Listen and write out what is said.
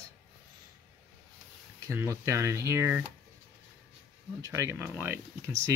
You can look down in here. I'll try to get my light. You can see